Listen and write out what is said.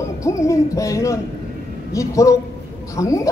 국민 대의는 이토록.